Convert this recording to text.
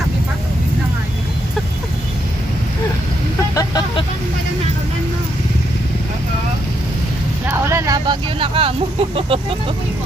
Sabi pa, tubig na nga yun. Wala na ulan, no? Naulan na, bagyo na ka mo.